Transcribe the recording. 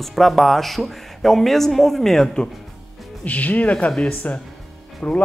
Para baixo, é o mesmo movimento. Gira a cabeça para o